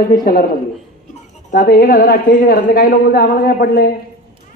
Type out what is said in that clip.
शेलार मधले. तर आता 1088 घरातले काही लोक बोलते, आम्हाला काय पडलंय?